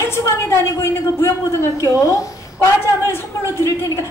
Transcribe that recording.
한수광에 다니고 있는 그 무용고등학교 과장을 선물로 드릴 테니까.